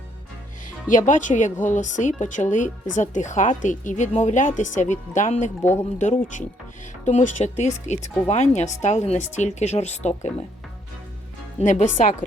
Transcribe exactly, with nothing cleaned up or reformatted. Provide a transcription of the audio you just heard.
Я бачив, як голоси почали затихати і відмовлятися від даних Богом доручень, тому що тиск і цькування стали настільки жорстокими. Небеса.